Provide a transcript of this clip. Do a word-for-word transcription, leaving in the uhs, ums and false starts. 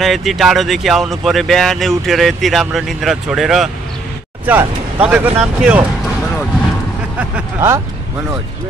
यति टाढोदेखि आउनु पर्यो, बिहानै उठेर यति राम्रो निन्द्रा छोडेर। अच्छा, तपाईँको नाम के हो? मनोज। हँ? मनोज।